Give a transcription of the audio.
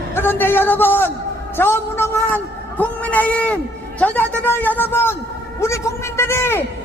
그런데 여러분, 저 무능한 국민의힘 저자들을 여러분, 우리 국민들이.